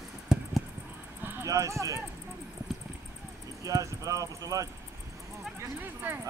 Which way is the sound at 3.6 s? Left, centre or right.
Right.